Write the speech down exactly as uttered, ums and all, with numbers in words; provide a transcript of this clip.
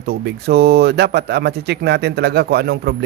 Tubig. So dapat uh, mache-check natin talaga kung anong problema.